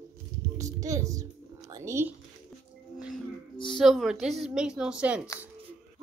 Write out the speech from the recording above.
What's this? Money? Silver. This makes no sense.